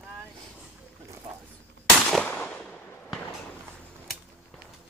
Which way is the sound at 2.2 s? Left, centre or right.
Centre.